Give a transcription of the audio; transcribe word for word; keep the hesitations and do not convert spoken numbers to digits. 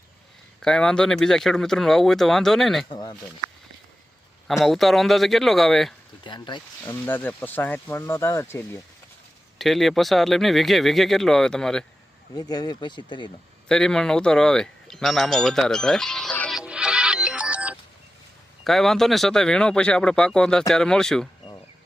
કાંઈ વાંધો નહીં, બીજા ખેડૂત મિત્રોને વાવવું હોય તો વાંધો નહીં ને? વાંધો નહીં. આમાં ઉતારો અંદાજે કેટલોક આવે? અંદાજે પચાસ સાઠ મણ નો તો આવે છેલ્લે. ઠેલીએ પસા એટલે એમ નહીં, વીઘે વીઘે કેટલો આવે તમારે? વીઘે વી પછી તરીનો. તરી મણનો ઉતારો આવે. ના ના, આમાં વધારે થાય. કાંઈ વાંધો નહીં, છતાં વીણો, પછી આપણે પાકો અંદાજ ત્યારે મળશું. હો.